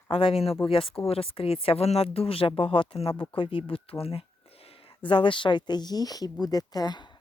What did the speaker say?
Але він обов'язково розкриється. Вона дуже багата на бокові бутони. Залишайте їх і будете.